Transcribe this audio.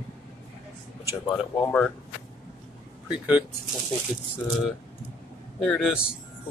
which I bought at Walmart. Pre-cooked. I think it's, there it is.